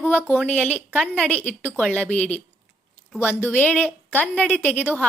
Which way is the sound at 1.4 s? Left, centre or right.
Left.